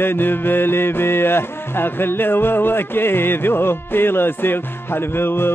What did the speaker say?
نبلي بيه أخلو وكيذو في لاسيق حلفة.